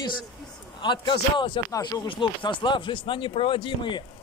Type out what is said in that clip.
Отказалась от наших услуг, сославшись на непроводимые.